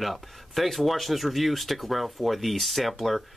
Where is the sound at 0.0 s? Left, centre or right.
Centre.